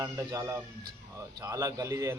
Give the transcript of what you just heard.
అంటే చాలా చాలా గలీజ్.